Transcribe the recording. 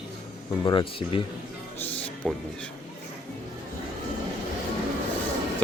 Вибирати собі сподні.